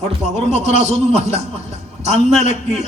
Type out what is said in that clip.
അവിടെ പവറും പത്രാസൊന്നും വേണ്ട. അന്നലക്ക്.